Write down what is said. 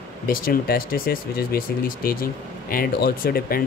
Distant metastasis, which is basically staging, and it also depends.